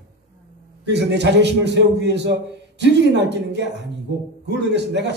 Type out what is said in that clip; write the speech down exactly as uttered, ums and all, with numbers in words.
그래서 내 자존심을 세우기 위해서 길길이 날뛰는 게 아니고 그걸로 인해서 내가.